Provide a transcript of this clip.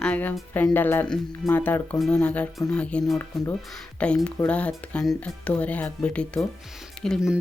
ಆಗ ಫ್ರೆಂಡೆಲ್ಲ ಮಾತಾಡಿಕೊಂಡು ನಗಾಡ್ಕೊಂಡು ಹಾಗೆ ನೋಡಿಕೊಂಡು ಟೈಮ್ ಕೂಡ 10:30 ಆಗಿಬಿಟ್ಟಿತ್ತು. ಇಲ್ಲಿ ಮುಂದೆ.